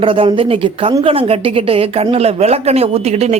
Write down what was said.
வந்து இன்னைக்கு கங்கணம் கட்டிக்கிட்டு கண்ணில் விளக்கணையை ஊற்றிக்கிட்டு இன்னைக்கு.